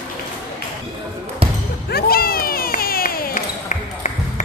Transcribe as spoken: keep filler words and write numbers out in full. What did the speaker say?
그렇지!